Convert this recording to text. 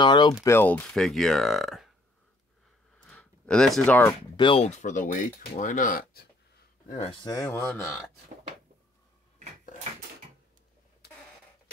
Leonardo build figure. And this is our build for the week. Why not? Yeah, I say, why not?